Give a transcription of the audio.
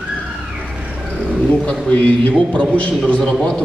Ну, как бы его промышленно разрабатывают.